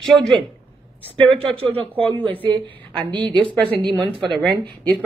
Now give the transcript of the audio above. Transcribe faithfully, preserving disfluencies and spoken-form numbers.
Children, spiritual children call you and say, I need this person need money for the rent. This